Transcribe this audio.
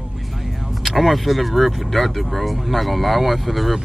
I wasn't feeling real productive, bro. I'm not gonna lie, I wasn't feeling real.